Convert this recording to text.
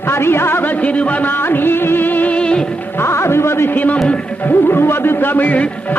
அறியாத சிறுவனானி ஆறுவது சினம் கூறுவது தமிழ்.